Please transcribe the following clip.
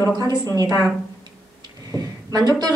하겠습니다. 만족도.